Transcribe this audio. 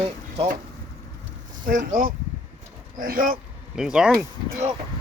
สอง หนึ่ง สอง หนึ่ง สอง หนึ่ง สอง หนึ่ง สอง